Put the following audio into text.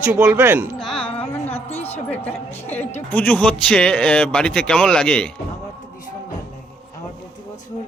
কিছু বলবেন? না, আমার নাতি সব এটা। পুজো হচ্ছে বাড়িতে কেমন লাগে? আমার তো ভীষণ ভালো লাগে। আমার প্রতি বছর।